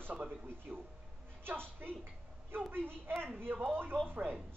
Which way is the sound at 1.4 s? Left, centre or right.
Right.